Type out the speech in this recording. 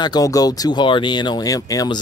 Not gonna go too hard in on Amazon.